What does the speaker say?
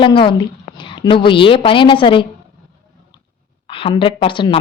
ఉంది. నువ్వు ఏ పనైనా సరే 100%